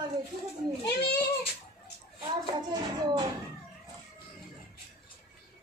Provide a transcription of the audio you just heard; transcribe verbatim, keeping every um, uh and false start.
আর।